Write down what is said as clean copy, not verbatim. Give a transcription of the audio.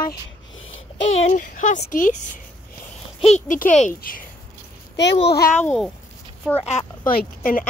And huskies hate the cage. They will howl for like an